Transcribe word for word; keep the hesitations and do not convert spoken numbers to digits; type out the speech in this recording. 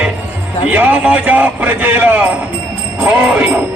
या माझ्या प्रजेला. होय.